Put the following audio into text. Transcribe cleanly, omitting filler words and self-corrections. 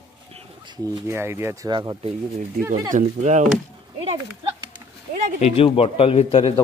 ଠିକ୍ ଆଇଡ଼ିଆ, ଛୁଆ ଖଟେଇକି ରେଡ଼ି କରିଛନ୍ତି ପୁରା। ଆଉ ଏଇ ଯୋଉ ବଟଲ ଭିତରେ।